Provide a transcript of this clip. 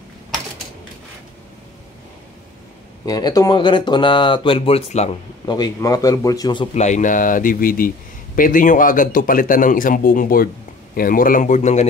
Yan. Itong mga ganito na 12 volts lang. Okay, mga 12 volts yung supply na DVD. Pwede nyo kaagad to palitan ng isang buong board. Yan, mura lang board ng ganito.